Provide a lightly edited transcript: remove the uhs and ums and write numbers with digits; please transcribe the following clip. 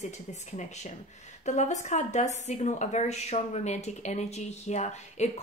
To this connection. The Lovers card does signal a very strong romantic energy here. It